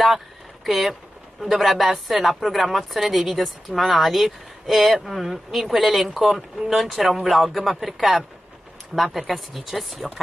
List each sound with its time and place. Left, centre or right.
0.7 s speech: centre